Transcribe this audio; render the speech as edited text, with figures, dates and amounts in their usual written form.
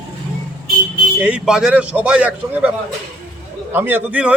এই বাজারে সবাই একসঙ্গে ব্যবসা করে। আমি এতদিন হয়ে।